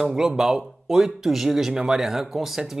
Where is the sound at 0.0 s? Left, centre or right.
Centre.